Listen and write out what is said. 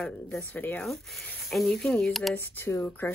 This video, and you can use this to crochet.